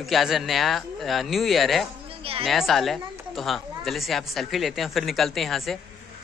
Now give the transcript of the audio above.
क्योंकि आज नया न्यू ईयर है, नया साल है। तो हाँ, जल्दी से यहाँ पे सेल्फी लेते हैं, फिर निकलते हैं यहाँ से।